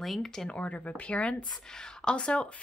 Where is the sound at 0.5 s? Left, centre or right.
Left.